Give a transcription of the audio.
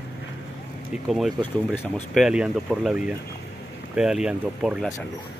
Y como de costumbre estamos pedaleando por la vida, pedaleando por la salud.